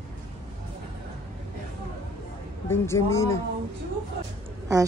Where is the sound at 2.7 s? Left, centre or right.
Centre.